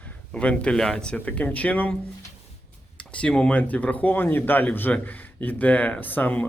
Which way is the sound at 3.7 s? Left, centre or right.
Left.